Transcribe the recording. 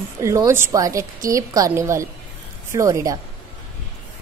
Launch pad at Cape Canaveral, Florida.